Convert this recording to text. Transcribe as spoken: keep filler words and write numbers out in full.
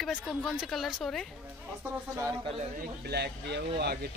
के पास कौन कौन से कलर्स हो रहे हैं? चार कलर है, एक ब्लैक भी है, वो आगे।